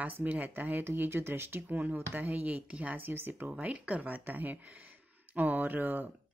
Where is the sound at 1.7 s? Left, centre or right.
Right.